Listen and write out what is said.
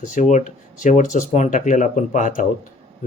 तर शेवटचं स्पॉन टाकलेलं आपण पाहत आहोत.